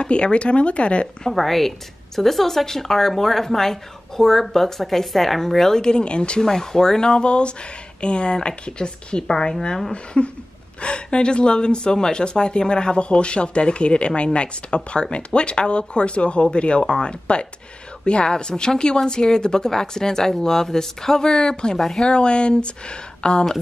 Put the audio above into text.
Happy every time I look at it. All right. So this little section are more of my horror books. Like I said, I'm really getting into my horror novels and I just keep buying them. And I just love them so much. That's why I think I'm gonna have a whole shelf dedicated in my next apartment, which I will of course do a whole video on. But we have some chunky ones here. The Book of Accidents. I love this cover. Playing Bad Heroines.